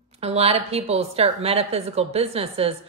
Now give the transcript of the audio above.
A lot of people start metaphysical businesses.